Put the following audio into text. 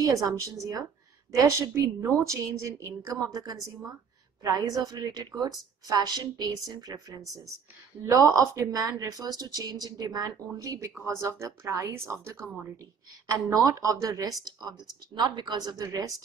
Assumptions here. There should be no change in income of the consumer, price of related goods, fashion, taste and preferences. Law of demand refers to change in demand only because of the price of the commodity and not because of the rest.